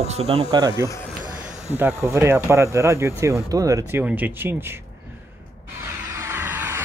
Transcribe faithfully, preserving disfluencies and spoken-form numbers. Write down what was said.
Box-ul, dar nu ca radio. Dacă vrei aparat de radio, ți iei un tuner, ți iei un G cinci.